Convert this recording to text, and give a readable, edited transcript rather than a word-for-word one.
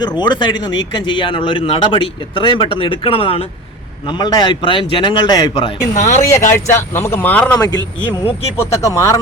Road സൈഡിൽ നിന്ന് നീക്കം ചെയ്യാനുള്ള ഒരു നടപടി എത്രയും പെട്ടെന്ന് എടുക്കണമെന്നാണ് നമ്മളുടെ അഭിപ്രായം, ജനങ്ങളുടെ അഭിപ്രായം. ഈ നാറിയ കാഴ്ച നമുക്ക് മാറണമെങ്കിൽ, ഈ മൂക്കി പൊത്തൊക്കെ മാറണം.